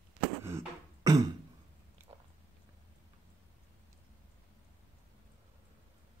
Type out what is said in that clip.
(no speech)